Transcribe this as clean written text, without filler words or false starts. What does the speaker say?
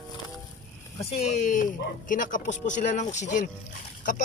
Kasi kinakapos po sila ng oxygen. Kapag